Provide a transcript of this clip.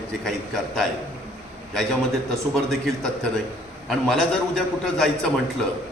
जे काही करताय याच्यामध्ये तसोबर देखील तथ्य नाही. आणि मला जर उद्या कुठं जायचं म्हटलं.